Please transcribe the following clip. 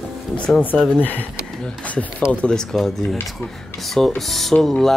Você não sabe, né? Você faltou da escola de... Desculpa.